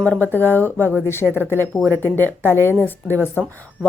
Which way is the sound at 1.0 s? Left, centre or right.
Left.